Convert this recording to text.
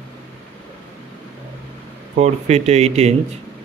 4 feet 8 inch.